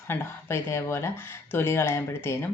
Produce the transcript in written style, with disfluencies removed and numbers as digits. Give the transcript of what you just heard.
കണ്ടോ? അപ്പോൾ ഇതേപോലെ തൊലി കളയുമ്പോഴത്തേനും.